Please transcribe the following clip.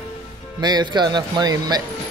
Man, it's got enough money.